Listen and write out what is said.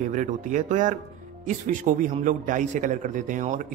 Favourite होती है। तो यार इस फिश को भी हम लोग डाई से कलर कर देते हैं और।